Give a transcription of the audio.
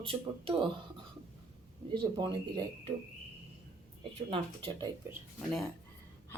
চোপড় তো, যেটা বনেদিরা একটু একটু নাকুচা টাইপের, মানে।